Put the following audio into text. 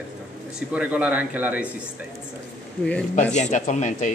Si può regolare anche la resistenza. Il paziente attualmente